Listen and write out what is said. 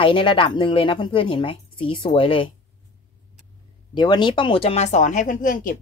ในระดับหนึ่งเลยนะเพื่อนๆเห็นไหมสีสวยเลย เดี๋ยววันนี้ป้าหมูจะมาสอนให้เพื่อนๆเก็บ